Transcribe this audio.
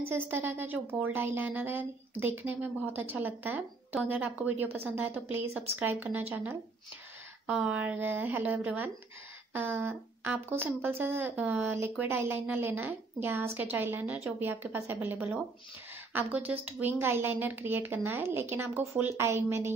इस तरह का जो बोल्ड आईलाइनर है देखने में बहुत अच्छा लगता है। तो अगर आपको वीडियो पसंद आए तो प्लीज़ सब्सक्राइब करना चैनल। और हेलो एवरीवन, आपको सिंपल सा लिक्विड आईलाइनर लेना है या स्केच आईलाइनर जो भी आपके पास अवेलेबल हो। आपको just wing eyeliner create करना है, लेकिन आपको फुल आई में नहीं।